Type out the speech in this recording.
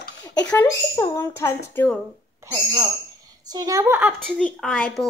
It kind of takes a long time to do a pet rock. So now we're up to the eyeball.